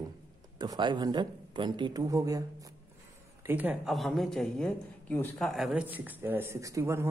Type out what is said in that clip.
तो 522 हो गया। ठीक है, अब हमें चाहिए कि उसका एवरेज 61 हो।